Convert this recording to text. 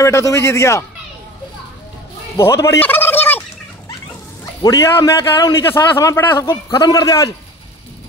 बेटा तू भी जीत गया, बहुत बढ़िया। गुड़िया मैं कह रहा हूँ नीचे सारा सामान पड़ा है, सबको खत्म कर दे आज।